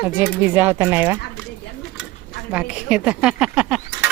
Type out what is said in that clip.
હજી એક બીજા હતા ને આવ્યા બાકી હતા.